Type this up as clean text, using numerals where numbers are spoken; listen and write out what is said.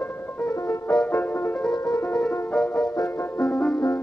(no speech)